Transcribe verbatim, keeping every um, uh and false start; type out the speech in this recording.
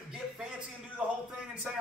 Get fancy and do the whole thing and say,